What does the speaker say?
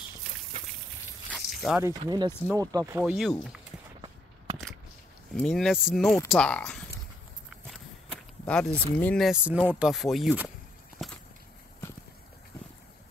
That is Minnesota for you. Minnesota. That is Minnesota for you.